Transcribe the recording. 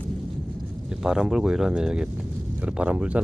바람 불고 이러면 여기 바람 불잖아.